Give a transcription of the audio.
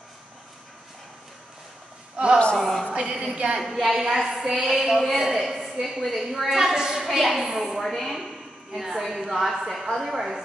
Oh, I did it again. Yeah, you gotta stay with it. Stick with it. You were anticipating rewarding, and so you lost it. Otherwise,